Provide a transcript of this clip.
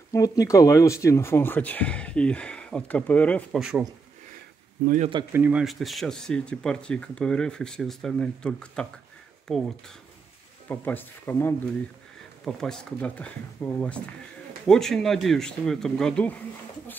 Ну вот Николай Устинов, он хоть и от КПРФ пошел, но я так понимаю, что сейчас все эти партии КПРФ и все остальные только так, повод попасть в команду и попасть куда-то во власть. Очень надеюсь, что в этом году